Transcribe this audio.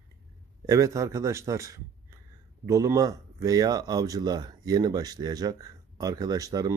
Evet arkadaşlar, doluma veya avcılığa yeni başlayacak arkadaşlarım.